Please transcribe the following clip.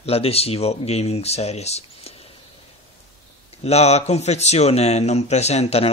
L'adesivo Gaming Series. La confezione non presenta nella